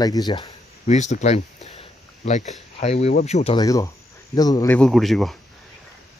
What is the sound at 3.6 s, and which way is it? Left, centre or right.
Speech, centre.